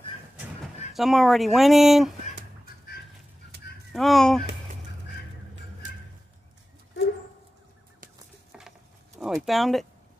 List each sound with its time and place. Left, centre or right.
0.9 s speech: centre
3.5 s honk: right
3.9 s speech: centre
8.5 s a sound: centre
9.2 s speech: centre